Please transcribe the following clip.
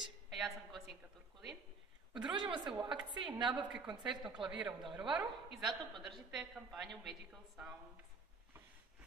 A ja sam Kosinka Turkulin. Udružimo se u akciji nabavke koncertnog klavira u Daruvaru. I zato podržite kampanju Magical Sounds.